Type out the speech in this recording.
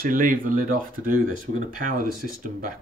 Leave the lid off to do this. We're going to power the system back.